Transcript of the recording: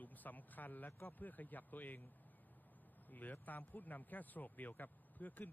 หลุมสำคัญและก็เพื่อขยับตัวเอง เหลือตามผู้นำแค่สโตรกเดียวครับเพื่อขึ้น